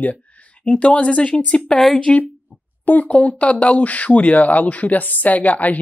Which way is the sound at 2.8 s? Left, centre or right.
Left.